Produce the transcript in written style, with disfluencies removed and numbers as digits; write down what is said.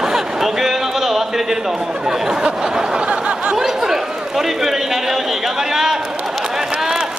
僕のことを忘れてると思うんで、トリプルになるように頑張ります。お願いします。